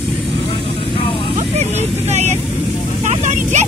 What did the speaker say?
Bo tutaj jest. Tato, idzie?